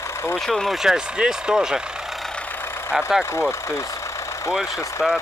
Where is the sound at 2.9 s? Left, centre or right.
Centre.